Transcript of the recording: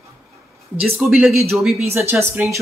जिसको भी लगे जो भी पीस अच्छा स्क्रीनशॉट।